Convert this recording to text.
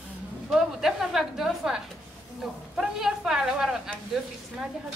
Boobu def na bac deux fois. Donc première fois la waroon am deux fixes ma jaxase.